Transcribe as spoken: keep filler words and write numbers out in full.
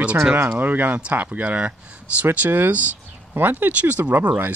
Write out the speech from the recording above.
We turn it on. What do we got on top? We got our switches. Why did they choose the rubberized?